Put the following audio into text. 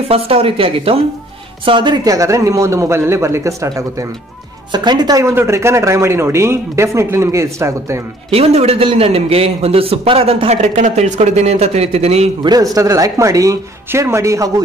First ಯಾವ ರೀತಿ ಆಗಿತ್ತು, ಸೊ ಅದೇ ರೀತಿ ಹಾಗಾದ್ರೆ ನಿಮ್ಮ ಒಂದು ಮೊಬೈಲ್ ನಲ್ಲಿ ಬರ್ಲಿಕ್ಕೆ ಸ್ಟಾರ್ಟ್ ಆಗುತ್ತೆ. ಸೊ ಖಂಡಿತ ಈ ಒಂದು ಟ್ರಿಕ್ ಅನ್ನ ಟ್ರೈ ಮಾಡಿ ನೋಡಿ, ಡೆಫಿನೆಟ್ಲಿ ನಿಮಗೆ ಇಷ್ಟ ಆಗುತ್ತೆ. ಈ ಒಂದು ವಿಡಿಯೋದಲ್ಲಿ ನಾನು ನಿಮಗೆ ಒಂದು ಸೂಪರ್ ಆದಂತಹ ಟ್ರಿಕ್ ಅನ್ನ ತಿಳಿಸ್ಕೊಡಿದ್ದೀನಿ ಅಂತ ತಿಳಿತಿದ್ದೀನಿ. ವಿಡಿಯೋ ಇಷ್ಟ ಆದ್ರೆ ಲೈಕ್ ಮಾಡಿ, ಶೇರ್ ಮಾಡಿ ಹಾಗೂ.